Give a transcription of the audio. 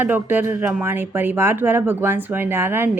Doctor રમાણી પરિવાર દ્વારા ભગવાન સ્વામિનારાયણને.